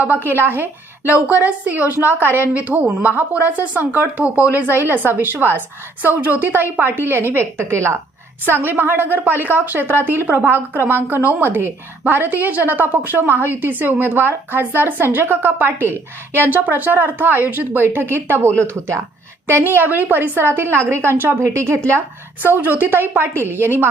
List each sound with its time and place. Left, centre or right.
0.3 s a woman's voice: right
8.4 s a woman's voice: right
22.4 s a woman's voice: right